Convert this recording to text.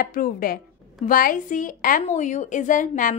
Approved है। YCMOU is a